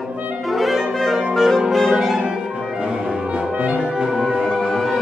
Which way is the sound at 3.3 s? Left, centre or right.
Right.